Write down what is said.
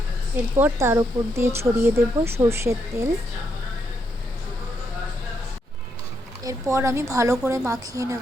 এরপর তার উপর দিয়ে ছড়িয়ে দেব সর্ষের তেল। এরপর আমি ভালো করে মাখিয়ে নেব।